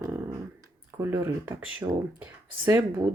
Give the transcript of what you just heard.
кольори. Так що все буде.